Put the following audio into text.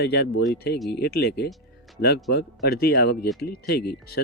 હજાર બોરી થઈ ગઈ, એટલે કે લગભગ અડધી આવક જેટલી થઈ ગઈ.